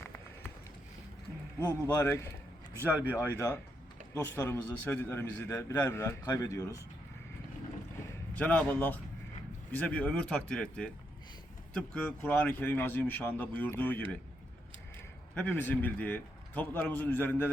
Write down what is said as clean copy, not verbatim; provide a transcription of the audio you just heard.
Bu mübarek güzel bir ayda dostlarımızı, sevdiklerimizi de birer birer kaybediyoruz. Cenab-ı Allah bize bir ömür takdir etti. Tıpkı Kur'an-ı Kerim Azimüşşan'da buyurduğu gibi. Hepimizin bildiği, tabutlarımızın üzerinde de